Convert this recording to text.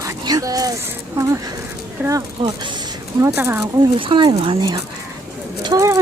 아니야? 그래갖고 오늘따라 안국역에 사람이 많아요. 토요일.